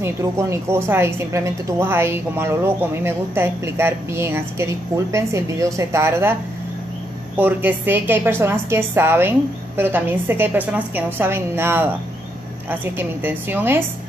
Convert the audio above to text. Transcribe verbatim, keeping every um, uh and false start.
Ni trucos ni cosas y simplemente tú vas ahí como a lo loco. A mí me gusta explicar bien, así que disculpen si el video se tarda, porque sé que hay personas que saben, pero también sé que hay personas que no saben nada. Así es que mi intención es